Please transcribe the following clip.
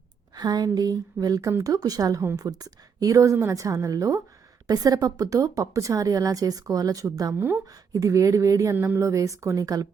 Hi అండి, welcome to Kushal home foods. ఈరోజు మన ఛానల్లో పెసరపప్పుతో పప్పుచారు ఎలా చేసుకోవాలో చూద్దాము. ఇది వేడి వేడి అన్నంలో వేసుకొని.